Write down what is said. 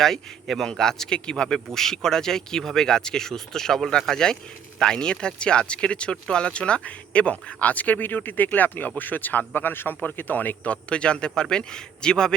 যায় এবং গাছকে কিভাবে বুশি করা যায়, কিভাবে গাছকে সুস্থ সবল রাখা যায়, তাই নিয়ে থাকছে আজকের ছোট্ট আলোচনা। এবং আজকের ভিডিওটি দেখলে আপনি অবশ্যই ছাদ বাগান সম্পর্কিত অনেক তথ্যই জানতে পারবেন, যেভাবে।